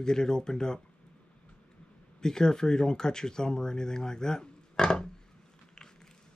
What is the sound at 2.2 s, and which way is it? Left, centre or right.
Speech, left.